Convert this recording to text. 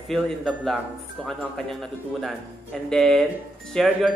Fill in the blanks kung ano ang kanyang natutunan. And then, share your